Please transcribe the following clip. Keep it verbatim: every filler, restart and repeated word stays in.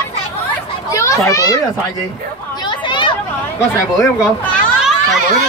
Xoài bưởi là xoài gì? Có xoài bưởi không con? Xoài bưởi.